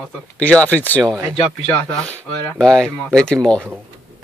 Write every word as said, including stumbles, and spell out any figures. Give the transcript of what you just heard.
Pigia la frizione. È già pigiata? Ora? Vai, metti in moto.